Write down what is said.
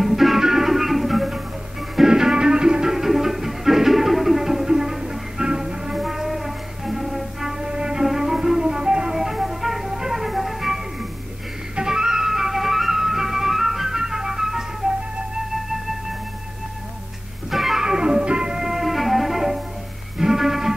(no speech)